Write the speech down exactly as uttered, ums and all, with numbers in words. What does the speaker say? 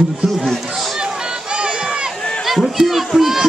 For the Trojans. Let's hear it for